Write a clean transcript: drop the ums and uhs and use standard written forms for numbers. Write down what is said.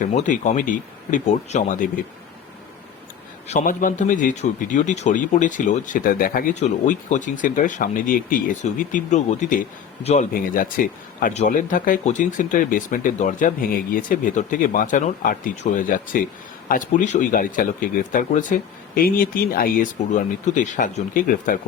মধ্যেই committee report জমা দেবে। সমাজ মাধ্যমে যে ভিডিওটি ছড়িয়ে পড়েছিল সেটা দেখা গেছিল ওই কোচিং সেন্টারের সামনে দিয়ে একটি এসইউভি তীব্র গতিতে জল ভেঙে যাচ্ছে, আর জলের ধাক্কায় কোচিং সেন্টারের বেসমেন্টের দরজা ভেঙে গিয়েছে, ভেতর থেকে বাঁচানোর আরতি ছড়ে যাচ্ছে। আজ পুলিশ ওই গাড়ির চালককে গ্রেফতার করেছে। এই নিয়ে 3 আইএএস পড়ুয়ার মৃত্যুতে 7 জনকে গ্রেফতার।